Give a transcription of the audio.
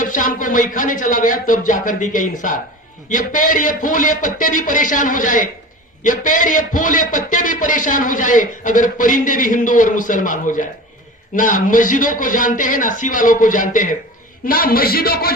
शाम को मैखाने चला गया, तब जाकर दिखे इंसान। ये पेड़, ये फूल, ये पत्ते भी परेशान हो जाए, ये पेड़, ये फूल, ये पत्ते भी परेशान हो जाए, अगर परिंदे भी हिंदू और मुसलमान हो जाए। ना मस्जिदों को जानते हैं, ना शिवालों को जानते हैं, ना मस्जिदों को।